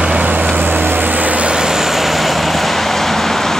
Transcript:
(no speech)